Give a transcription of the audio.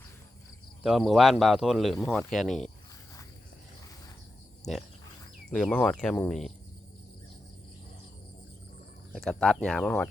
แต่ว่ามื้อวานบ่าวโทนรื้อมาฮอดแค่นี้ เนี่ย รื้อมาฮอดแค่หม่องนี้ แล้วก็ตัดหญ้ามาฮอด